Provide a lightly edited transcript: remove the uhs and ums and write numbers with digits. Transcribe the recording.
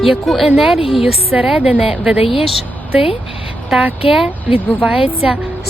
Яку енергію зсередини видаєш ти, таке відбувається.